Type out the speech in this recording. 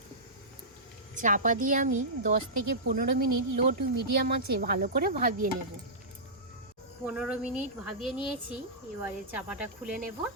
চাপা দিয়ে আমি 10 থেকে 15 minute low to medium আঁচে ভালো করে ভাপিয়ে নেব। 15 মিনিট ভাপিয়ে নিয়েছি, এবারে চাপাটা খুলে নেব।